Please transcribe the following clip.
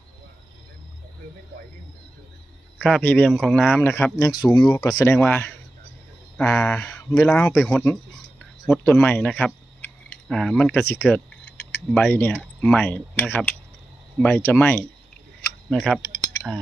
ค่า ppm ของน้ำนะครับ ยังสูงอยู่ก็แสดงว่า เวลาเราไปหดต้นไม้นะครับ มันก็สิเกิด ใบเนี่ยไหม้นะครับ ใบจะไหม้ นะครับ